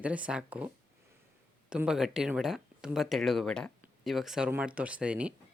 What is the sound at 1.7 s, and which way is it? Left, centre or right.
Speech, centre.